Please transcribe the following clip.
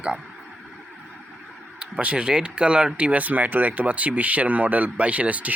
পাশে red colour TVS metro দেখতে পাচ্ছি, 20-এর মডেল, 22-এর।